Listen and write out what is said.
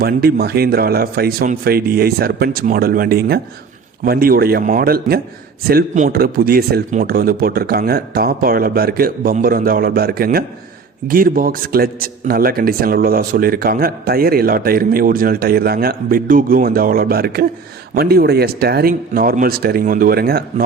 வண்டி மஹேந்திராவில் 575 DI Sarpanch model வண்டிங்க. வண்டியுடைய மாடல்ங்க. செல்ஃப் மோட்ரு, புதிய செல்ஃப் மோட்ரு வந்து போட்டிருக்காங்க. டாப் அவைலபிளாக இருக்குது, பம்பர் வந்து அவைலபிளாக இருக்குங்க. கீர் பாக்ஸ், கிளச் நல்ல கண்டிஷனில் உள்ளதாக சொல்லியிருக்காங்க. டயர் எல்லா டயருமே ஒரிஜினல் டயர் தாங்க. பெட்டுக்கும் வந்து அவைலபிளாக இருக்குது. வண்டியுடைய steering normal steering வந்து வருங்க.